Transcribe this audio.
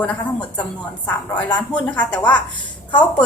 นะคะทั้งหมดจำนวน 300 ล้านหุ้นนะคะ แต่ว่าเขาเปิด